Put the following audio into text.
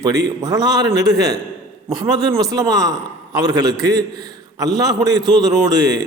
இப்படி வரலாறு நெடுக முஹம்மது பின் மஸ்லமா அவர்களுக்கு அல்லாஹுடைய தூதரோடு